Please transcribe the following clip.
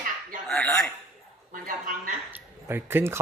เปิดเลย มันจะพังนะ ไปขึ้น